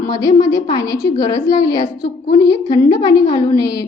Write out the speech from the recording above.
मध्ये मध्ये पाण्याची गरज लागल्यास चुकूनही थंड पाणी घालू नये.